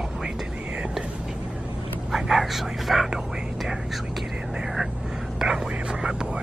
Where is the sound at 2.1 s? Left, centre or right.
Centre.